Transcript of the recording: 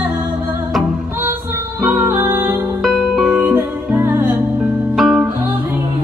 Love someone the way that I'm loving.